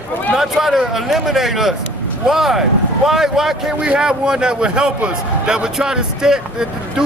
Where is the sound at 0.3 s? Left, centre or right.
Centre.